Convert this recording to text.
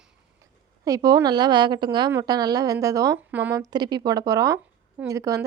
இப்போது நல்லா வேகட்டுங்க. முட்டை நல்லா வெந்ததும் நம்ம திருப்பி போட போகிறோம். இதுக்கு வந்து.